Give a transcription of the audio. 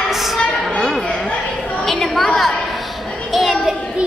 And the mama and the